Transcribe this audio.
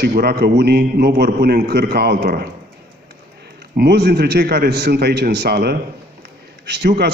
Asigura că unii nu o vor pune în cârca altora. Mulți dintre cei care sunt aici în sală știu că ați